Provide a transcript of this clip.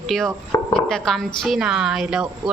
எப்படியோ வித்தை காமிச்சு நான் இதில்.